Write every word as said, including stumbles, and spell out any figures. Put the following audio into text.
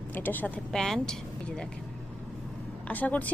এটার সাথে প্যান্ট, এই যে দেখেন। আশা করছি।